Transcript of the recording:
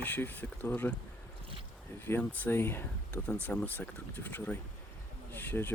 Dzisiaj w sektorze więcej, to ten sam sektor, gdzie wczoraj siedział.